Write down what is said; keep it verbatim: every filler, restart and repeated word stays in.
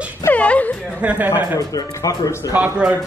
Cockroach. Cockroach. Cockroach.